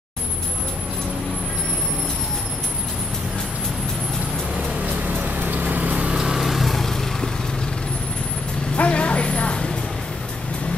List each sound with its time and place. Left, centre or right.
4.8 s vehicle: right
6.0 s vehicle: centre
8.7 s vehicle: left